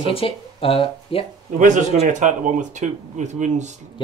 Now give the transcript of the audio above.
Hit it. Yeah. The wizard's going to attack the one with two with wounds.